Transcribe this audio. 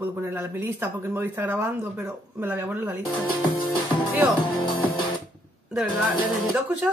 Puedo ponerla en mi lista porque el móvil está grabando, pero me la voy a poner en la lista. Tío, de verdad, necesito escuchar.